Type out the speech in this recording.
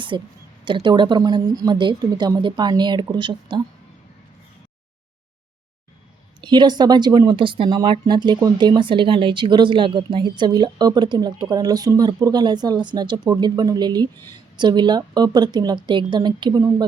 असेल तर तेवढ्या प्रमाणामध्ये तुम्ही त्यामध्ये पाणी ॲड करू शकता. ही रस्सा भाजी बनवत असताना वाटणातले कोणतेही मसाले घालायची गरज लागत नाही. चवीला अप्रतिम लागतो, कारण लसूण भरपूर घालायचा. लसणाच्या फोडणीत बनवलेली चवीला अप्रतिम लागते. एकदा नक्की बनवून बघा.